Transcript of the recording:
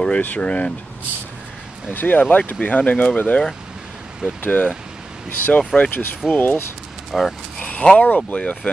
Racer end. And see, I'd like to be hunting over there, but these self-righteous fools are horribly offended.